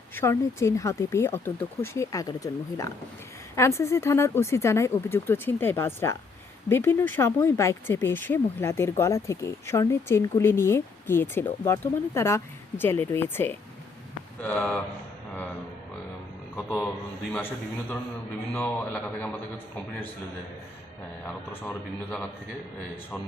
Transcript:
স্বর্ণের চেন হাতে পেয়ে অত্যন্ত খুশি 11 জন মহিলা। এনসিসি থানার ওসি জানায়, অভিযুক্ত ছিনতাইবাজরা বিভিন্ন সময় বাইক চেপে এসে মহিলাদের গলা থেকে স্বর্ণের চেনগুলি নিয়ে গিয়েছিল। বর্তমানে তারা জেলে রয়েছে। গত 2 মাসে বিভিন্ন ধরনের বিভিন্ন এলাকা থেকে আমাদের কাছে কমপ্লেন এসেছিল যে আগরতলা শহরের বিভিন্ন জায়গা থেকে স্বর্ণ।